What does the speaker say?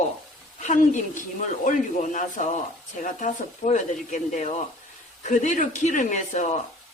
한 김 김을 올리고 나서 제가 다섯 보여드릴 텐데요. 그대로 기름에서.